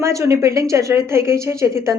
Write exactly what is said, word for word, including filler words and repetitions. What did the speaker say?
જૂની બિલ્ડિંગ જર્જરિત થઈ ગઈ છે, જેથી તંત્ર.